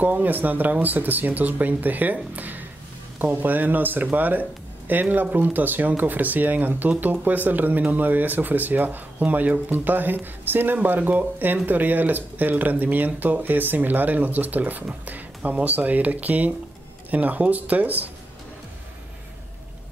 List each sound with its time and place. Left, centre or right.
0.0 s speech: right